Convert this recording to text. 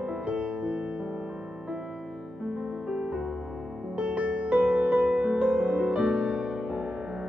(no speech)